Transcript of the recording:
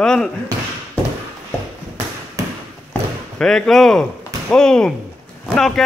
Fake lu. Boom. Knock.